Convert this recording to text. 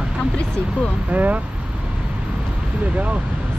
É um triciclo? É. Que legal.